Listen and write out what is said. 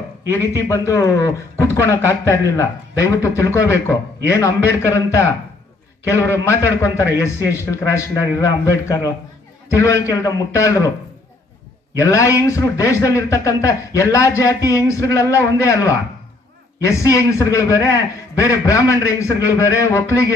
ಈ ರೀತಿ ಬಂದು ಕೂತ್ಕೊಳಕ್ ಆಗ್ತಾ ಇರ್ಲಿಲ್ಲ. ದಯವಿಟ್ಟು ತಿಳ್ಕೋಬೇಕು. ಏನು ಅಂಬೇಡ್ಕರ್ ಅಂತ ಕೆಲವರು ಮಾತಾಡ್ಕೊಂತಾರೆ, SC ST cross ಇರೋ ಅಂಬೇಡ್ಕರ್, ತಿಳುವಳಿಕೆ ಇಲ್ಲದ ಮುಟ್ಟಾಳರು. ಎಲ್ಲಾ ಹೆಂಗಸರು ದೇಶದಲ್ಲಿ ಇರ್ತಕ್ಕಂಥ ಎಲ್ಲಾ ಜಾತಿ ಹೆಂಗಸರುಗಳೆಲ್ಲ ಒಂದೇ ಅಲ್ವಾ? SC ಹೆಂಗಸರುಗಳು ಬೇರೆ, ಬೇರೆ ಬ್ರಾಹ್ಮಣರ ಹೆಂಗಸರುಗಳು ಬೇರೆ, ಒಕ್ಕಲಿಗ.